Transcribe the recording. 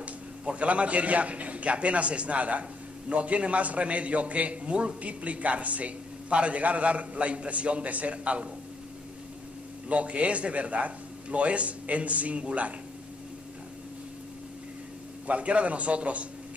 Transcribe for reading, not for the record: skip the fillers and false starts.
Porque la materia, que apenas es nada, no tiene más remedio que multiplicarse para llegar a dar la impresión de ser algo. Lo que es de verdad, lo es en singular. Cualquiera de nosotros.